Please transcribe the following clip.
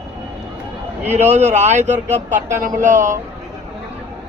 ఈరోజు రాయదుర్గం పట్టణంలో.